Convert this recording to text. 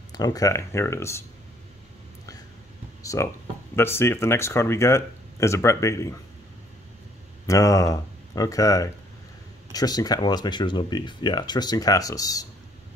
Okay, here it is. So let's see if the next card we get is a Brett Baty. Ah, okay. Triston, well, let's make sure there's no beef. Yeah, Triston Casas.